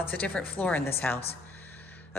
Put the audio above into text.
Lots of different floor in this house.